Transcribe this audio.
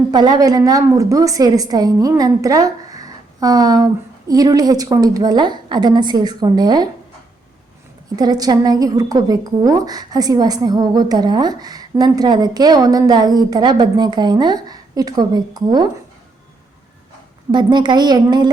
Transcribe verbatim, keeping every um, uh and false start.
ಪಲಾವ್ ಎಲೆನ ಮುರಿದು ಸೇರಿಸ್ತಾ ಇದ್ದೀನಿ. ನಂತರ ಈರುಳ್ಳಿ ಹೆಚ್ಕೊಂಡಿದ್ವಲ್ಲ, ಅದನ್ನು ಸೇರಿಸ್ಕೊಂಡೆ. ಈ ಥರ ಚೆನ್ನಾಗಿ ಹುರ್ಕೋಬೇಕು, ಹಸಿ ವಾಸನೆ ಹೋಗೋ ಥರ. ನಂತರ ಅದಕ್ಕೆ ಒಂದೊಂದಾಗಿ ಈ ಥರ ಬದನೆಕಾಯಿನ ಇಟ್ಕೋಬೇಕು. ಬದನೆಕಾಯಿ ಎಣ್ಣೆಯಲ್ಲೇ.